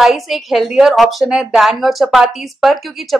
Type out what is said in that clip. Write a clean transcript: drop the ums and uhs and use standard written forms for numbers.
Rice एक healthier option है then your chapatis पर, क्योंकि।